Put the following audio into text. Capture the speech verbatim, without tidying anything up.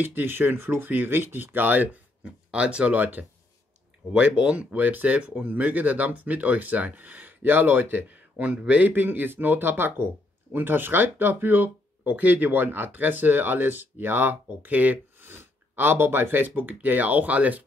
Richtig schön fluffy, richtig geil. Also Leute, Vape on, Vape safe und möge der Dampf mit euch sein. Ja Leute, und Vaping is no Tobacco. Unterschreibt dafür, okay, die wollen Adresse, alles, ja, okay. Aber bei Facebook gibt ihr ja auch alles.